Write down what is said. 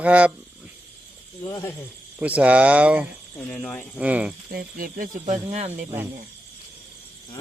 ครับ ผู้สาว น้อย เออ เล็บเล็บเลยสุบงามในบ้านเนี่ย